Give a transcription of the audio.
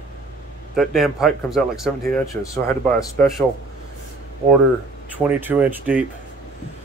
That damn pipe comes out like 17 inches, so I had to buy a special order 22-inch deep.